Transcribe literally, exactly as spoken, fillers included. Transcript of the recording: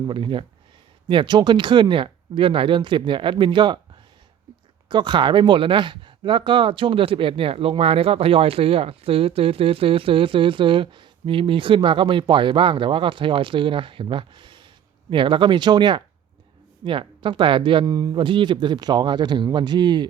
หมดเลยเนี่ย เนี่ยช่วงขึ้นขึ้นเนี่ยเดือนไหนเดือนสิบเนี่ยแอดมินก็ ก็ขายไปหมดแล้วนะ แล้วก็ช่วงเดือนสิบเอ็ดเนี่ยลงมาเนี่ยก็ทยอยซื้ออะซื้อซื้อซื้อซื้อซื้อซื้อซื้อมีมีขึ้นมาก็มีปล่อยบ้าง แต่ว่าก็ทยอยซื้อนะเห็นปะ เนี่ยแล้วก็มีช่วงเนี้ย เนี่ยตั้งแต่เดือนวันที่ยี่สิบเดือนสิบสองอ่ะจนถึงวันที่